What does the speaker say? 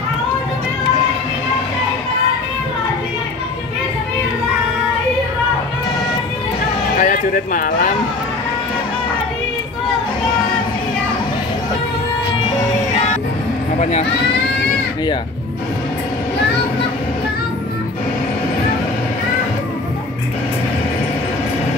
Kayak jurit malam. Apanya? Iya.